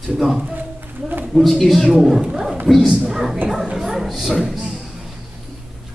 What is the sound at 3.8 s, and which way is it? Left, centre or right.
Bow-wow, centre.